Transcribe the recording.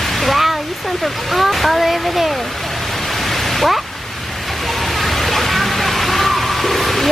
Wow, you swam from all the way over there. What?